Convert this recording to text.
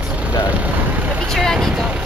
Daan. May picture na dito.